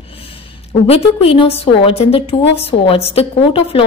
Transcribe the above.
With the Queen of Swords and the Two of Swords, the court of law